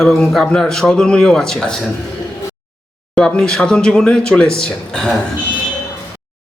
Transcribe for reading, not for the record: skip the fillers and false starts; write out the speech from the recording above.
এবং আপনার সহধর্মিণীও আছেন। আছেন। তো আপনি সাধন জীবনে চলে এসেছেন। হ্যাঁ।